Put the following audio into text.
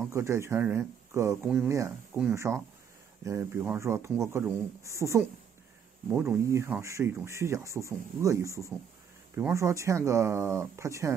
各债权人、各供应链、供应商，比方说通过各种诉讼，某种意义上是一种虚假诉讼、恶意诉讼。比方说他欠。